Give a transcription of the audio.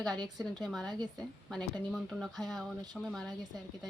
গাড়ি অ্যাক্সিডেন্ট হয়ে মারা গেছে, মানে একটা নিমন্ত্রণ খায়া অনেক সময় মারা গেছে আর কি। তাই।